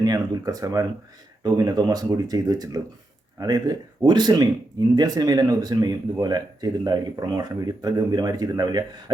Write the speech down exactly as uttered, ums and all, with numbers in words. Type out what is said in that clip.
തന്നെയാണ് ദുൽഖർ സൽമാനും ടോവിനോ തോമസും കൂടി ചെയ്തു വെച്ചിട്ടുള്ളത്. അതായത് ഒരു സിനിമയും, ഇന്ത്യൻ സിനിമയിൽ തന്നെ ഒരു സിനിമയും ഇതുപോലെ ചെയ്തിട്ടുണ്ടാവില്ല. പ്രൊമോഷൻ വീഡിയോ ഇത്ര ഗംഭീരമായിട്ട് ചെയ്തിട്ടുണ്ടാവില്ല.